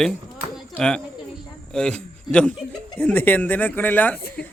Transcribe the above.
എന്തിനു നിൽക്കണില്ല?